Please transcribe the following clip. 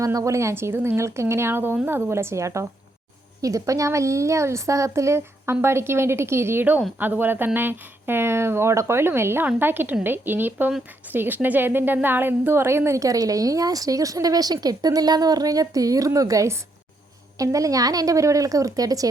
വന്ന പോലെ ഞാൻ ചെയ്തു. നിങ്ങൾക്ക് എങ്ങനെയാണോ തോന്നുന്നത് അതുപോലെ ചെയ്യാം കേട്ടോ. ഇതിപ്പോൾ ഞാൻ വലിയ ഉത്സാഹത്തിൽ അമ്പാടിക്ക് വേണ്ടിയിട്ട് കിരീടവും അതുപോലെ തന്നെ ഓടക്കോയിലും എല്ലാം ഉണ്ടാക്കിയിട്ടുണ്ട്. ഇനിയിപ്പം ശ്രീകൃഷ്ണ ജയന്തിന്റെ അന്ന് ആളെന്ത് പറയുമെന്ന് എനിക്കറിയില്ല. ഇനി ഞാൻ ശ്രീകൃഷ്ണന്റെ വേഷം കെട്ടുന്നില്ല എന്ന് പറഞ്ഞു കഴിഞ്ഞാൽ തീർന്നു ഗൈസ്. എന്തായാലും ഞാൻ എന്റെ പരിപാടികളൊക്കെ വൃത്തിയായിട്ട് ചെയ്തു.